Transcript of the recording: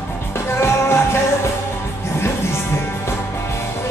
Pero aquel que perdiste.